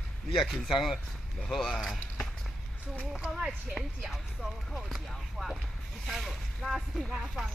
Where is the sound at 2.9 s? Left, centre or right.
Right; by 7.5 s centre.